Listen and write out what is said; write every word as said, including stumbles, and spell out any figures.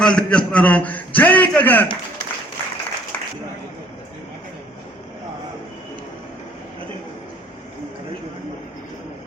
తెలియజేస్తున్నాను. జై జగన్.